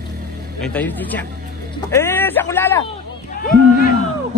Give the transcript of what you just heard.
Ayun tayo, Chicha. Eh, sa kulala!